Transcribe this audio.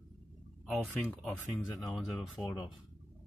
I'll think of things that no one's ever thought of.